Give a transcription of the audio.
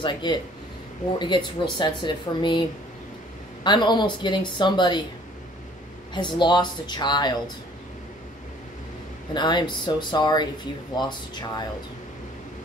It gets real sensitive for me. I'm almost getting somebody has lost a child. And I am so sorry if you've lost a child.